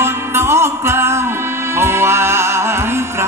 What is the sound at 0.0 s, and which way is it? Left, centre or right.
Music, right.